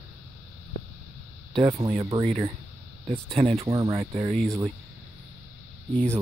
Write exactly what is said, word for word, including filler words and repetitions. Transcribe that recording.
Definitely a breeder. That's a ten inch worm right there, easily. Easily.